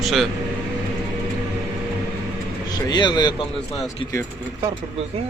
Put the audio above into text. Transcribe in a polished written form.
Ще є, я там не знаю, скільки гектар приблизно.